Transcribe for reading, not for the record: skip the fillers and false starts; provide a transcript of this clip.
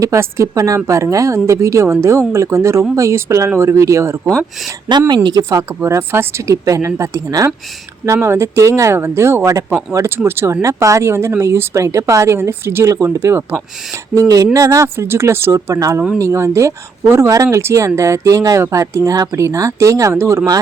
கண்டிப்பாக ஸ்கிப் பண்ணாமல் பாருங்கள். இந்த வீடியோ வந்து உங்களுக்கு வந்து ரொம்ப யூஸ்ஃபுல்லான ஒரு வீடியோ இருக்கும். நம்ம இன்றைக்கி பார்க்க போகிற ஃபஸ்ட்டு டிப் என்னென்னு பார்த்தீங்கன்னா, நம்ம வந்து தேங்காயை வந்து உடைப்போம். உடச்சி முடிச்ச உடனே பாதியை வந்து நம்ம யூஸ் பண்ணிவிட்டு பாதியை வந்து ஃப்ரிட்ஜுக்குள்ளே கொண்டு போய் வைப்போம். நீங்கள் என்ன தான் ஃப்ரிட்ஜுக்குள்ளே ஸ்டோர் பண்ணாலும் நீங்கள் வந்து ஒரு வாரம் கழிச்சு அந்த தேங்காயை பார்த்தீங்க அப்படின்னா தேங்காய் வந்து ஒரு மாதிரி.